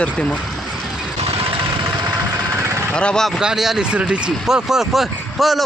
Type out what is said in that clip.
ते मग. अरे बाप, गाडी आली शिर्डीची. पळ पळ पळ पळ.